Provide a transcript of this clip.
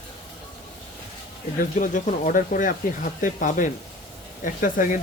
এই ড্রেসগুলো যখন অর্ডার করে আপনি হাতে পাবেন, একটা সেকেন্ড।